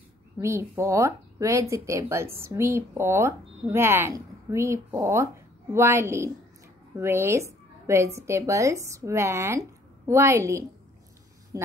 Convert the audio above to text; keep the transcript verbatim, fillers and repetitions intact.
V for vegetables, V for van, V for violin. Vase, vegetables, van, violin.